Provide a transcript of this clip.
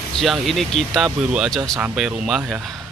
Siang ini kita baru aja sampai rumah ya.